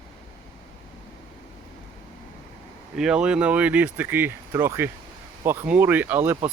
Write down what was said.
Ялиновий ліс такий трохи похмурий, але.